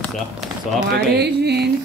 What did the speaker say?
Certo? Só pegar Areia higiênica.